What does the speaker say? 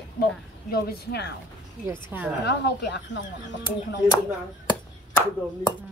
បុកយកវាស្ងោរ យកស្ងោរ แล้วហូបពីអាក្នុងកពូក្នុង នេះណាគឺដល់នេះ។